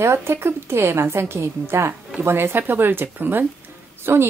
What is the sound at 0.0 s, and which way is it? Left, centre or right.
A woman's voice, right.